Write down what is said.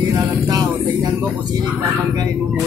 Ng tao, tingnan mo kung sino yung babanggain mo.